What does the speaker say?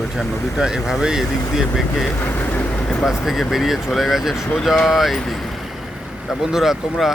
রয়েছে। আর নদীটা এভাবেই এদিক দিয়ে বেঁকে এপাশ থেকে বেরিয়ে চলে গেছে সোজা এইদিকে। তা বন্ধুরা, তোমরা